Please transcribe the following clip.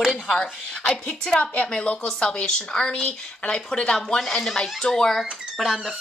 Wooden heart. I picked it up at my local Salvation Army and I put it on one end of my door, but on the